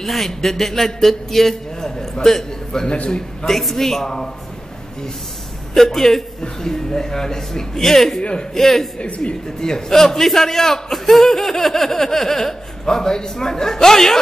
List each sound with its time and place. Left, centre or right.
0.0 s a man's voice: centre
5.8 s a man's voice: centre
8.2 s a man's voice: left
8.5 s a man's voice: centre
9.0 s a man's voice: left
9.6 s a man's voice: centre